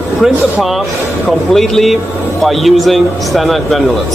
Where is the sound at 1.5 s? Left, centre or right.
Centre.